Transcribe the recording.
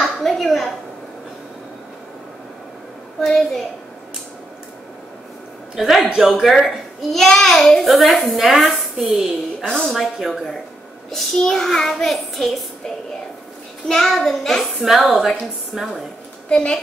Look your mouth. What is it? Is that yogurt? Yes. Oh, that's nasty. I don't like yogurt. She haven't tasted it yet. Now the next. It smells. I can smell it. The next.